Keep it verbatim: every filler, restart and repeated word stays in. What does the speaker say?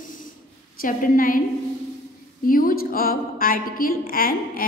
Chapter nine, use of article and.